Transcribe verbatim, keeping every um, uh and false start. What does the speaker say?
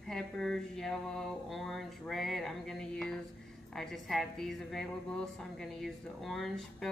Peppers, yellow, orange, red. I'm gonna use, I just had these available, so I'm gonna use the orange bell.